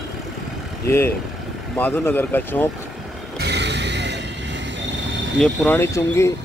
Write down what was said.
ये माधवनगर का चौक, ये पुरानी चुंगी।